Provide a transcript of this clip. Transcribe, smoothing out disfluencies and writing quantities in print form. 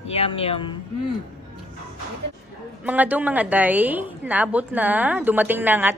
Yum, yum. Mga dong, mga day, naabot na, dumating na ang